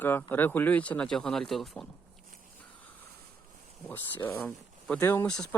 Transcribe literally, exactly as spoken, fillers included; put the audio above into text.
Регулюється на діагональ телефону. Ось, е, подивимося.